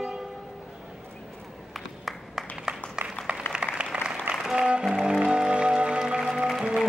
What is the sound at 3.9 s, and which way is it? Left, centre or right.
Applause, right.